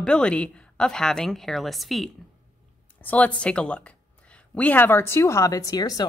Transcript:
Ability of having hairless feet. So let's take a look. We have our two hobbits here, so